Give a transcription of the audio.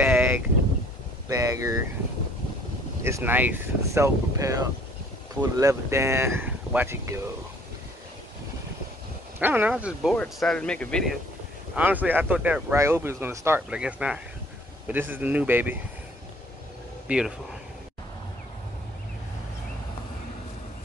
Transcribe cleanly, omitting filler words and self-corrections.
Bagger. It's nice, self-propelled. Pull the lever down, watch it go. I don't know, I was just bored, decided to make a video. Honestly, I thought that Ryobi was gonna start, but I guess not. But this is the new baby. Beautiful.